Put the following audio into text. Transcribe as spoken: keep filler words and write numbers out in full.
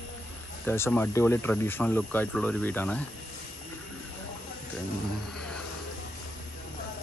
അത്യാവശ്യം അടിപൊളി ട്രഡീഷണൽ ലുക്കായിട്ടുള്ള ഒരു വീടാണ്.